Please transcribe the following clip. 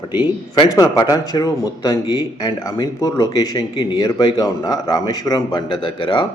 Friends, మన Patancheru, Muthangi and Ameenpur లొకేషన్కి near బైగా ఉన్న రామేశ్వరం బండ దగ్గర.